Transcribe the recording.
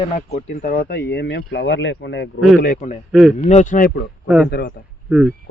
నాకు కొట్టిన తర్వాత ఏమేం ఫ్లవర్ లేకుండా, గ్రోత్ లేకుండా అన్ని వచ్చినాయి ఇప్పుడు కొట్టిన తర్వాత.